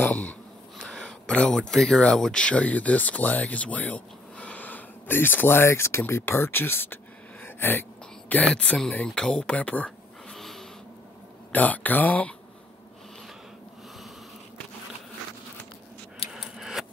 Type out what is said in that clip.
But I would figure I would show you this flag as well. These flags can be purchased at gadsdenandculpeper.com.